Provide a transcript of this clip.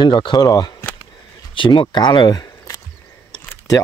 Cho khơ rồi chỉ một cá rồi.